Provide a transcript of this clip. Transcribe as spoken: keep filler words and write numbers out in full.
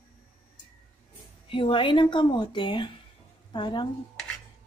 Hiwain ang kamote parang